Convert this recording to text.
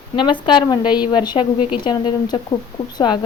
नमस्कार मंडळी, वर्षा घुगे किचनमध्ये तुमचं खूप खूप स्वागत.